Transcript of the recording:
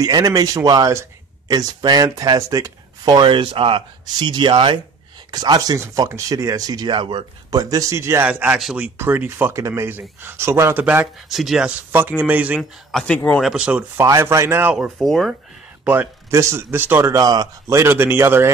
The animation wise is fantastic far as CGI, because I've seen some fucking shitty ass CGI work, but this CGI is actually pretty fucking amazing. So right off the back, CGI is fucking amazing. I think we're on episode 5 right now, or 4, but this started later than the other.